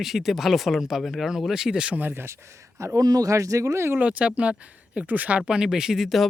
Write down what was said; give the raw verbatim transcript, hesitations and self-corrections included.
শীতে ভালো ফলন পাবেন, কারণ ওগুলো শীতের সময়ের ঘাস। আর অন্য ঘাস যেগুলো, এগুলো হচ্ছে আপনার একটু সার পানি বেশি দিতে হবে।